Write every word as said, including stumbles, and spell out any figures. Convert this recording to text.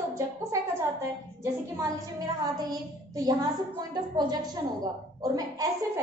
Object को फेंका जाता है। जैसे कि मान लीजिए मेरा हाथ है ये, तो यहाँ से point of projection होगा और मैं ऐसे।